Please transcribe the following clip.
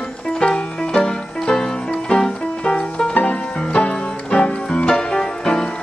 (no speech)